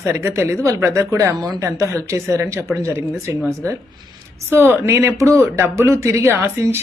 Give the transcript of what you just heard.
సరిగ్గా తెలియదు. వాళ్ళ బ్రదర్ కూడా అమౌంట్ ఎంతో హెల్ప్ చేశారని చెప్పడం జరిగింది శ్రీనివాస్ గారు. సో నేను ఎప్పుడు డబ్బులు తిరిగి ఆశించి.